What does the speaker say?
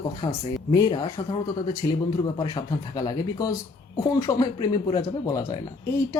কথা আছে, মেয়েরা সাধারণত তাদের ছেলে বন্ধুর ব্যাপারে সাবধান থাকা লাগে, because কোন সময় প্রেমে পড়ে যাবে বলা যায় না। এইটা।